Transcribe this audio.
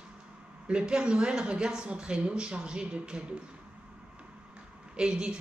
Le Père Noël regarde son traîneau chargé de cadeaux. Et il dit.